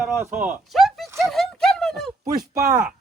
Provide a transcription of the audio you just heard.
કરો છો? શું પિક્ચર એમ કેમ મને? પુષ્પા.